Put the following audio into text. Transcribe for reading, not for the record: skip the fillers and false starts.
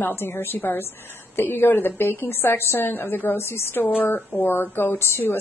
Melting Hershey bars, that you go to the baking section of the grocery store or go to a